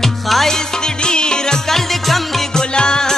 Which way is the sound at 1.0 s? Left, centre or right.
Left.